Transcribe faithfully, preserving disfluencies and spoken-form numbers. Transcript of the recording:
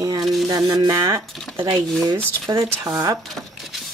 And then the mat that I used for the top.